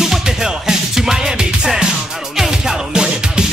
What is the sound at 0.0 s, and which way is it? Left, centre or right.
Music, centre.